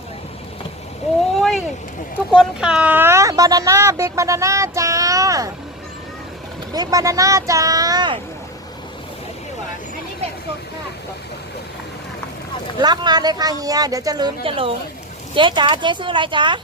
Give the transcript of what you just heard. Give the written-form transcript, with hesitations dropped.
โอ้ย ทุกคนค่ะ banana big banana จ้า Big banana จ้า อันนี้แบบสดค่ะ รับมาเลยค่ะเฮีย เดี๋ยวจะลืมจะหลง เจ๊จ๋าเจ๊ซื้ออะไรจ๊ะ